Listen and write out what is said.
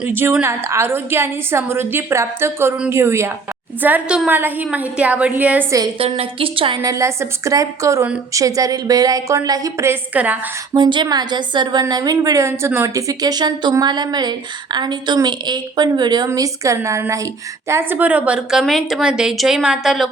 जीवनात आरोग्य आणि समृद्धी प्राप्त करून घेऊया. जर तुम्हाला ही माहिती आवडली असेल तर नक्कीच चॅनलला सबस्क्राईब करून शेजारील बेल आयकॉनलाही प्रेस करा, म्हणजे माझ्या सर्व नवीन व्हिडिओंचं नोटिफिकेशन तुम्हाला मिळेल आणि तुम्ही एक पण व्हिडिओ मिस करणार नाही. त्याचबरोबर कमेंटमध्ये जय माता.